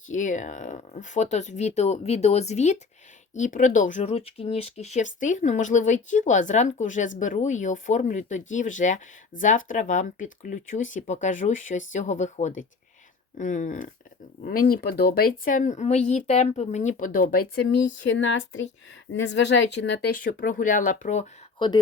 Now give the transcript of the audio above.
фото, відеозвіт і продовжу. Ручки, ніжки ще встигну, можливо, і тіло, а зранку вже зберу і оформлю, тоді вже завтра вам підключусь і покажу, що з цього виходить. Мені подобаються мої темпи, мені подобається мій настрій, незважаючи на те, що прогуляла, проходила.